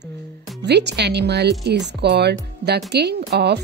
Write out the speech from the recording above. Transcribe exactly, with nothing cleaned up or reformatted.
Which animal is called the king of